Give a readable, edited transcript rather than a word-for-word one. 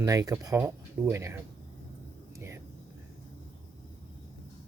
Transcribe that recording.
ในกระเพาะด้วยนะครับ เนี่ย